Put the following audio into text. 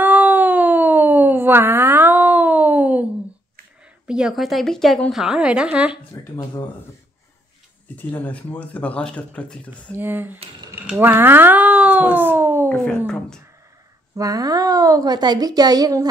Wow. Bây giờ Khoai Tây biết chơi con thỏ rồi đó hả? Es wirkt immer so, also die Tiere an der Schnur ist überrascht, dass plötzlich das Wow. Gefährt kommt. Wow, Khoai Tây biết chơi với con.